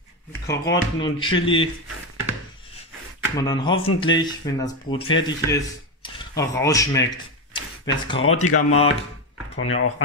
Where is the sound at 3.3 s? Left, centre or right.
Centre.